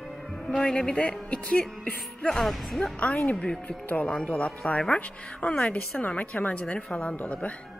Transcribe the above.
Böyle bir de iki üstlü altlı aynı büyüklükte olan dolaplar var. Onlar da işte normal kemancıların falan dolabı.